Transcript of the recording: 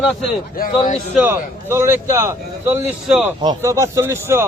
আছে 4000, 40 4000, 4500।